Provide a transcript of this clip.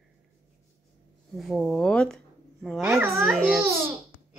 Вот, молодец.